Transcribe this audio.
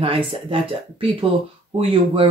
That people who you were